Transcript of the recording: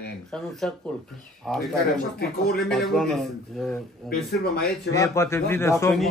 Să nu se culcă. Asta Care tricourile mele unde sunt? Pe sârbă mai e ceva? Mie poate vine somn.